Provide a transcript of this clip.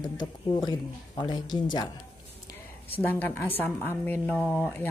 Bentuk urin oleh ginjal. Sedangkan asam amino yang